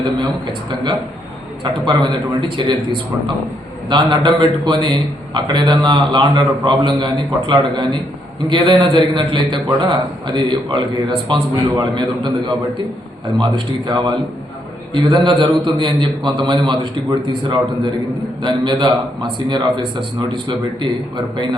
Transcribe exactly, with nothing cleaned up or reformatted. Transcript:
మేము ఖచ్చితంగా చట్టపరమైనటువంటి చర్యలు తీసుకుంటాం. దాన్ని అడ్డం పెట్టుకొని అక్కడ ఏదన్నా law and order problem కానీ, కొట్లాట కానీ, ఇంకేదైనా జరిగినట్లయితే కూడా అది వాళ్ళకి రెస్పాన్సిబుల్ వాళ్ళ మీద ఉంటుంది కాబట్టి అది మా దృష్టికి తేవాలి. ఈ విధంగా జరుగుతుంది అని చెప్పి కొంతమంది మా దృష్టికి కూడా తీసుకురావడం జరిగింది. దాని మీద మా సీనియర్ ఆఫీసర్స్ నోటీసులో పెట్టి వారి పైన.